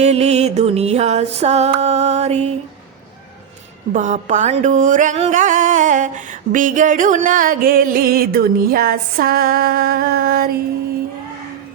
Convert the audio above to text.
गेली दुनिया सारी. बा पांडुरंगा, बिघडून गेली दुनिया सारी.